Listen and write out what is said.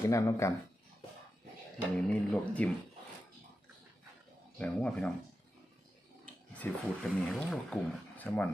กินน้ำน้ำกัน วันนี้มีลวกจิ้ม เนื้องัวพี่น้อง ซีฟู้ดก็มีโอ้กุ้งแซลมอน